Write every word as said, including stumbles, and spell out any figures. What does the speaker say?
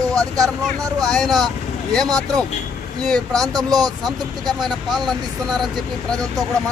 అధికారంలో ఉన్నారు. ఆయన ఏమాత్రం ఈ ప్రాంతంలో సంతృప్తికరమైన పాలన అందిస్తున్నారని చెప్పి ప్రజలతో కూడా.